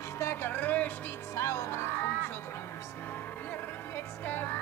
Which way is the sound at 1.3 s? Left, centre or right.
Left.